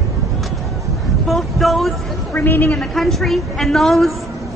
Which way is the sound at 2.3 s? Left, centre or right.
Left.